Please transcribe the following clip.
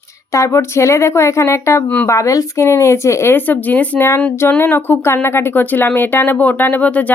তারপর ছেলে দেখো এখানে একটা বাবেলস কিনে নিয়েছে। এইসব জিনিস নেওয়ার জন্যে না খুব কান্নাকাটি করছিল, আমি এটা নেবো ওটা নেবো। তো।